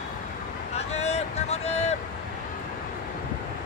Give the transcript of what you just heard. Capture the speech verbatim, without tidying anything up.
Aib, come on, Ib.